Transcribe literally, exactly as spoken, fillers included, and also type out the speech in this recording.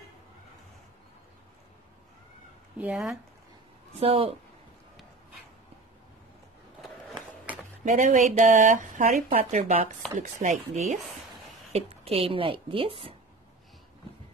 Yeah. So, by the way, the Harry Potter box looks like this. It came like this.